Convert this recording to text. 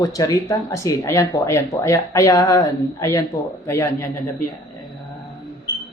Kutsaritang asin. Ayan po, ayan po, ayan, ayan, ayan po, ayan, yan, yan, yan, ayan.